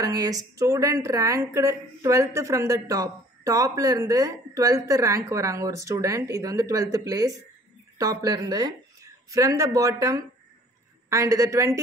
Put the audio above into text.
Student ranked 12th from the top. டாப்ல இருந்து 12th rank வராங்க ஒரு ஸ்டூடெண்ட். இது வந்து 12th place டாப்ல இருந்து. From the bottom and the 20.